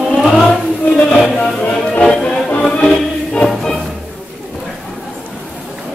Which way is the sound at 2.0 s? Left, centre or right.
Centre.